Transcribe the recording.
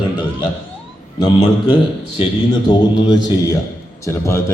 വേണ്ടതില്ല. നമ്മൾക്ക് ശരിയെന്ന് തോന്നുന്നത് ചെയ്യുക. ചിലപ്പോൾ അത്.